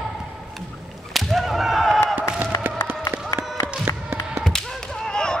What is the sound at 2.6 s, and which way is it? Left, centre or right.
Run, right.